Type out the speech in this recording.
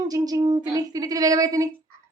ಜಿಂಗ್ ಜಿಂಗ್. ತಿನ್ನಿ ತಿನ್ನಿ ತಿನ್ನಿ, ಬೇಗ ಬೇಗ ತಿನ್ನಿ.